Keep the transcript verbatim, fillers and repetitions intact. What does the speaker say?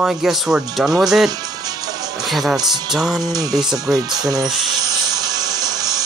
I guess we're done with it. Okay, that's done. Base upgrade's finished.